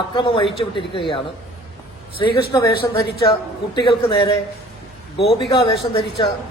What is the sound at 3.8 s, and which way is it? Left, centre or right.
Speech, centre.